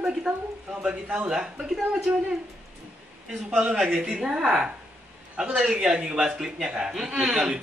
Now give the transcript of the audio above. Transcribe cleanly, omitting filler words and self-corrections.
Bagi tahu. Kamu bagi tahu lah. Bagi tahu macam mana? Ya sumpah lu ngagetin. Ya. Aku tadi lagi ngebahas klipnya kan. Klipnya.